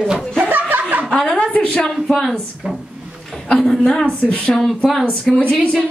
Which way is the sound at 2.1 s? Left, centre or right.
Centre.